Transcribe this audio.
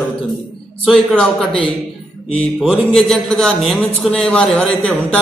జరుగుతుంది. సో ఇక్కడ ఒకటి, ఈ పోలింగ్ ఏజెంట్లుగా నియమించుకునే వారు ఎవరైతే ఉంటారో.